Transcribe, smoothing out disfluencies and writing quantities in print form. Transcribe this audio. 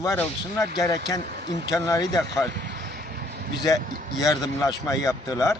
Var olsunlar, gereken imkanları da bize yardımlaşma yaptılar.